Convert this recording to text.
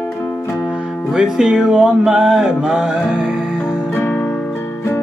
With you on my mind.